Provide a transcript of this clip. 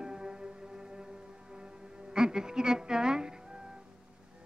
あんた好きだったわ。